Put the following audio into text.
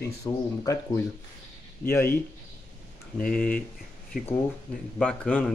Sensor, um bocado de coisa. E aí, né, ficou, né, bacana.